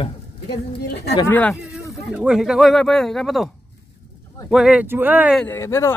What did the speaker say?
Ikan 9. Ikan 9. Wih, ikan, woi, woi, ikan apa tuh? Woi, coba, itu.